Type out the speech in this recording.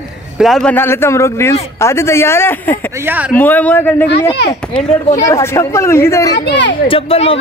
फिलहाल बना लेते हम लोग रील्स। आधे तैयार है? तैयार। मोए मोए करने के लिए। एंड्रॉइड कौन सा? चप्पल खुल गई तेरी। चप्पल।